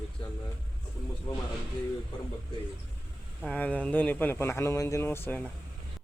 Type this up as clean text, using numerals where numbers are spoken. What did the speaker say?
आपण म्हसोबा महाराजांचे परम भक्त आहे. हा, दोन्ही पण आहे, पण हनुमान जन्मोत्सव आहे ना.